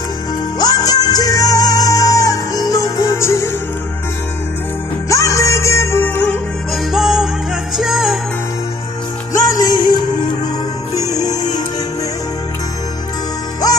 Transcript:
Onye chi, nnukwu chi, naanị gị bụ ọmọkachie, naanị ihe kwuru bụ ihe ị na-eme.